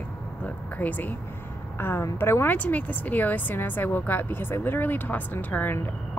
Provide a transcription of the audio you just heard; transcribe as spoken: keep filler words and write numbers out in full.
Look crazy. Um, but I wanted to make this video as soon as I woke up because I literally tossed and turned.